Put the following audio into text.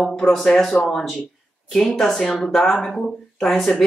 O processo onde quem está sendo dármico está recebendo.